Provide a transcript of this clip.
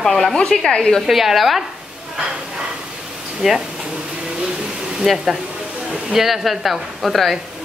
Apago la música y digo, es que voy a grabar. Ya. Ya está. Ya la ha saltado otra vez.